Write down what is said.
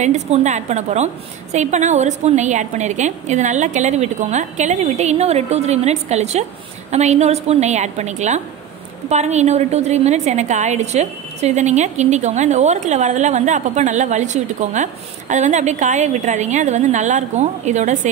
2 spoon தான் add பண்ண போகிறோம். ஸோ இப்போ நான் 1 ஸ்பூன் நெய் ஆட் பண்ணியிருக்கேன். இது நல்லா கிளறி விட்டுக்கோங்க. கிளறி விட்டு இன்னும் ஒரு 2-3 மினிட்ஸ் கழித்து நம்ம இன்னொரு ஸ்பூன் நெய் ஆட் பண்ணிக்கலாம். பாருங்கள், இன்னும் ஒரு 2-3 மினிட்ஸ் எனக்கு ஆயிடுச்சு. ஸோ இதை நீங்கள் கிண்டிக்கோங்க. இந்த ஓரத்தில் வரதெல்லாம் வந்து அப்பப்போ நல்லா வலிச்சு விட்டுக்கோங்க. அது வந்து அப்படியே காய விட்டுறாதீங்க, அது வந்து நல்லாயிருக்கும் இதோட.